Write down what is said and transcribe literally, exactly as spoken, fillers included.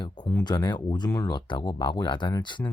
공전에 오줌을 누었다고 마구 야단을 치는.